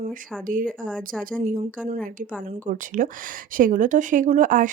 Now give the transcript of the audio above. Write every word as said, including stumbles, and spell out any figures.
আমার শাদির যা যা নিয়মকানুন আর কি পালন করছিল সেগুলো, তো সেগুলো আর।